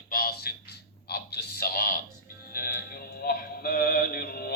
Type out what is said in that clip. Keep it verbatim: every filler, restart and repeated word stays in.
Basit Abdus Samad.